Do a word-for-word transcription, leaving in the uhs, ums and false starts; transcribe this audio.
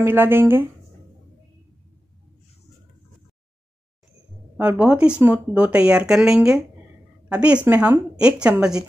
मिला देंगे और बहुत ही स्मूथ डो तैयार कर लेंगे। अभी इसमें हम एक चम्मच।